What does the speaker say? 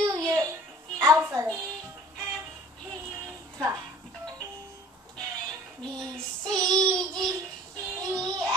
Your alphabet. B, C, D, E,